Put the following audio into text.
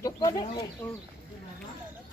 Chục con đấy.